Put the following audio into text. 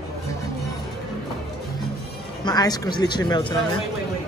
My ice cream's literally melting on me.